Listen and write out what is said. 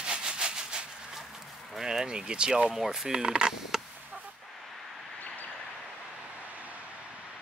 Alright, I need to get y'all more food.